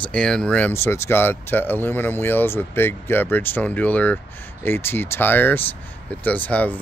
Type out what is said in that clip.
And rims, so it's got aluminum wheels with big Bridgestone Dueler AT tires. It does have